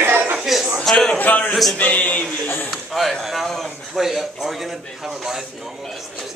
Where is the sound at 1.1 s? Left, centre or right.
Left.